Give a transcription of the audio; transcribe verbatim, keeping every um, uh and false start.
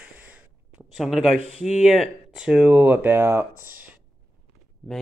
So I'm gonna go here to about